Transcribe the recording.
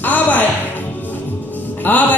Arbeiten. Arbeiten.